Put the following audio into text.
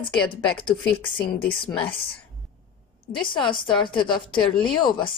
Let's get back to fixing this mess. This all started after Lyova